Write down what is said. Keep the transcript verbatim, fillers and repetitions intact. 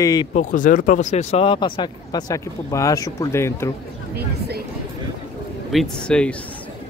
E poucos euros para você só passar, passar aqui por baixo, por dentro. vinte e seis. vinte e seis.